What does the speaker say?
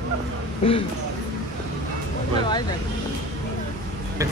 No, I don't.